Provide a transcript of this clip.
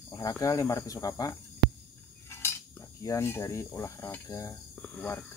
Olahraga lempar pisau kapak bagian dari olahraga keluarga.